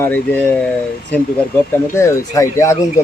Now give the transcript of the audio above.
আর এই যে সেন্টুবার ঘরটার মধ্যে ওই সাইডে আগুন।